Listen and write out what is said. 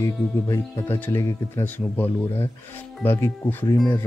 क्योंकि भाई पता चलेगा कितना स्नोफॉल हो रहा है। बाकी कुफरी में।